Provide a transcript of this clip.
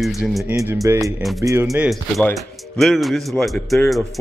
In the engine bay and build nest. Like literally, this is like the third or